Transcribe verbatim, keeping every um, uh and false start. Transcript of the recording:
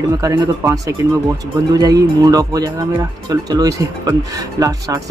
में करेंगे तो पाँच सेकंड में वॉच बंद हो जाएगी, मूड ऑफ हो जाएगा मेरा। चलो चलो इसे अपन लास्ट साठ।